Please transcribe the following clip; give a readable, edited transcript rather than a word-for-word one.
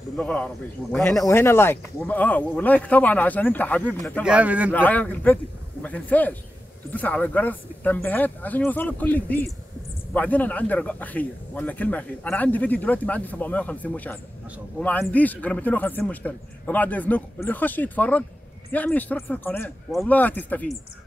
باللغة العربية. وهنا like. و like طبعا عشان انت حبيبنا طبعا. جامد انت. لو عجبك الفيديو، وما تنساش تدوس على جرس التنبيهات عشان يوصلك كل جديد. وبعدين أنا عندي رجاء اخير ولا كلمة أخيرة، أنا عندي فيديو دلوقتي ما عندي 750 مشاهده ما شاء الله. وما عنديش غير 250 مشترك، فبعد اذنكم اللي يخش يتفرج يعمل اشتراك في القناة، والله هتستفيد.